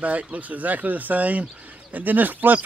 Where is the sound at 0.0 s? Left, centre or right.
Right.